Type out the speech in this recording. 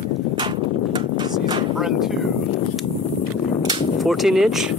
CZ Bren 2. 14 inch?